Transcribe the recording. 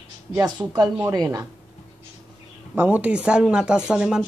de azúcar morena. Vamos a utilizar una taza de mantequilla.